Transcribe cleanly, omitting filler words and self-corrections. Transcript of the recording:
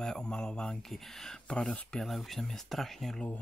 Omalovánky pro dospělé, už jsem je strašně dlouho.